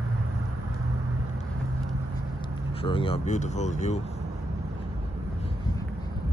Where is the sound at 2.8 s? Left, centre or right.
Centre.